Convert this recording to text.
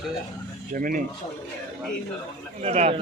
Gemini.